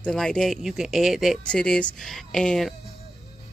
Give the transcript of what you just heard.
Like that. You can add that to this. And